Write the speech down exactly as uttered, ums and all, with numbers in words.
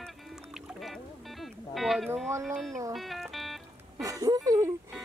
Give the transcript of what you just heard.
Wala, wala na.